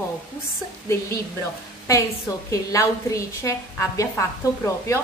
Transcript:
Focus del libro. Penso che l'autrice abbia fatto proprio.